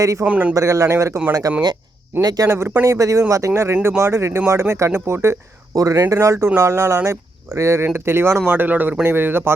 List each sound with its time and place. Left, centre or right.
0.0 s speech: right
0.3 s a man's voice: right
0.5 s speech: right
1.3 s speech: right
2.2 s speech: right
2.5 s speech: right
2.8 s speech: right
3.5 s speech: right
5.7 s speech: right